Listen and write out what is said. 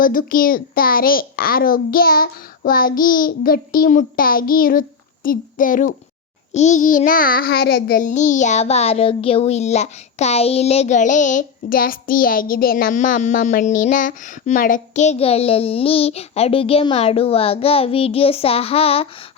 ಬದುಕುತ್ತಾರೆ. ಆರೋಗ್ಯವಾಗಿ ಗಟ್ಟಿಮುಟ್ಟಾಗಿ ಇರುತ್ತಿದ್ದರು. ಈಗಿನ ಆಹಾರದಲ್ಲಿ ಯಾವ ಆರೋಗ್ಯವೂ ಇಲ್ಲ. ಕಾಯಿಲೆಗಳೇ ಜಾಸ್ತಿಯಾಗಿದೆ. ನಮ್ಮ ಅಮ್ಮ ಮಣ್ಣಿನ ಮಡಕೆಗಳಲ್ಲಿ ಅಡುಗೆ ಮಾಡುವಾಗ ವಿಡಿಯೋ ಸಹ.